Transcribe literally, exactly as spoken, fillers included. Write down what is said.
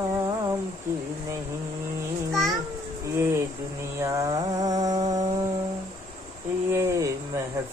की नहीं ये दुनिया, ये महफ़िल।